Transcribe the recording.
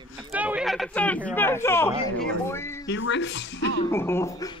No, we had so special! He raped you.